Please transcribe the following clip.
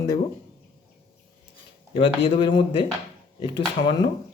দেবো। এবার দিয়ে দেবো এর মধ্যে একটু সামান্য।